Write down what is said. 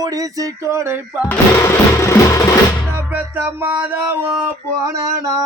முடிசி கொடுப்பா. பெத்த மாதாவோ போன.